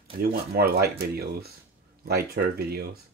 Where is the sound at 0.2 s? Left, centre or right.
Right.